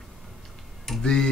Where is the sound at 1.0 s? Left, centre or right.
Centre.